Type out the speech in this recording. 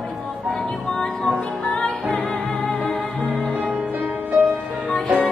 Without anyone holding my hand.